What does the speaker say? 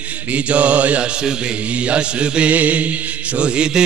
বিজয় আসবে আসবে শহীদ।